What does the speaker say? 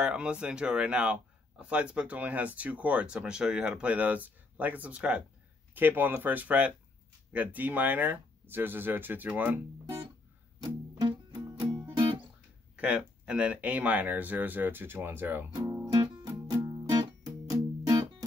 I'm listening to it right now. A Flight's Booked only has two chords, so I'm going to show you how to play those. Like and subscribe. Capo on the first fret. We got D minor, 0 0 0 2 3 1. Okay, and then A minor, 0 0 2 2 1 0.